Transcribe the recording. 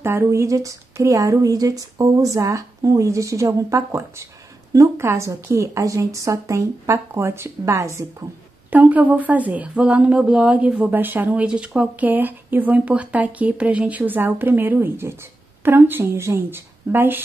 Widgets, criar widgets ou usar um widget de algum pacote. No caso aqui, a gente só tem pacote básico. Então, o que eu vou fazer? Vou lá no meu blog, vou baixar um widget qualquer e vou importar aqui pra gente usar o primeiro widget. Prontinho, gente. Baixei.